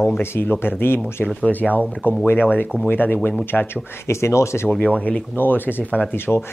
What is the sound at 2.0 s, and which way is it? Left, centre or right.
Speech, left.